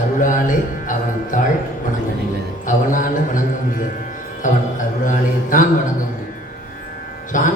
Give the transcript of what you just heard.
அருளாலே அவன் தாழ் வணங்க முடியாது. அவனால் வணங்க முடியாது, அவன் அருளாலே தான் வணங்க முடியும்.